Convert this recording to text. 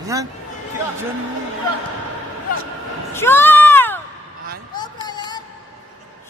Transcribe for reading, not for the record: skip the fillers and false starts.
Yan. Diyan mo. Sure! Ay.